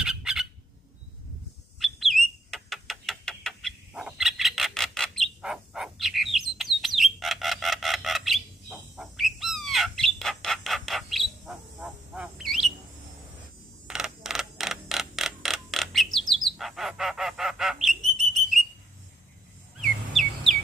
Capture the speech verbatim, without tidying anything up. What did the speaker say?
(no speech)